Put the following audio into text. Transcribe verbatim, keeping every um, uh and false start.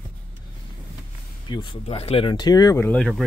Beautiful black leather interior with a lighter grey.